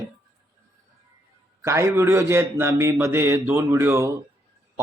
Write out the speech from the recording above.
काही व्हिडिओ जे आहेत ना, मी मध्ये दोन व्हिडिओ.